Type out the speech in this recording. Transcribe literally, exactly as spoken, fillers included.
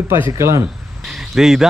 പശുക്കളാണ്. ദേ ഇതാ.